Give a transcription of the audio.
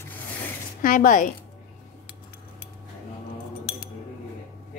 27.